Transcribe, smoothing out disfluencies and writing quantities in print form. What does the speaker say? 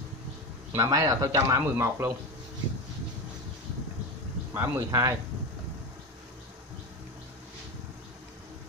Mã mấy là thôi cho mã 11 luôn. Mã 12.